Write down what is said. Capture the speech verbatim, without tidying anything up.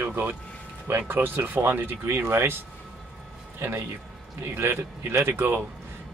Go went close to the four hundred degree, right? And then you, you let it you let it go.